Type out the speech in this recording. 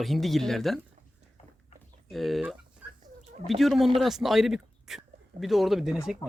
Hindigillerden. Biliyorum onları aslında ayrı bir de orada bir denesek mi?